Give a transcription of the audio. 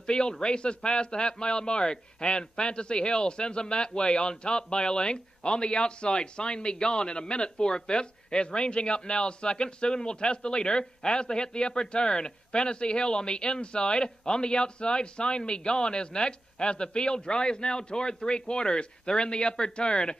Field races past the half-mile mark, and Fantasy Hill sends them that way on top by a length. On the outside, Sign Me Gone in a minute 4/5 is ranging up now second. Soon will test the leader as they hit the upper turn. Fantasy Hill on the inside. On the outside, Sign Me Gone is next as the field drives now toward three quarters. They're in the upper turn.